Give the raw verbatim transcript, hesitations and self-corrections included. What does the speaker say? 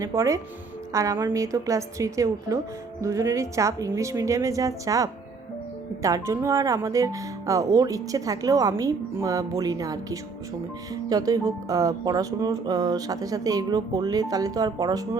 পড়ে, আর আমার মেয়ে তো ক্লাস থ্রিতে উঠলো। দুজনেরই চাপ, ইংলিশ মিডিয়ামে যা চাপ, তার জন্য আর আমাদের ওর ইচ্ছে থাকলেও আমি বলি না আর কি সবসময়। যতই হোক পড়াশুনোর সাথে সাথে এগুলো করলে তাহলে তো আর পড়াশুনো।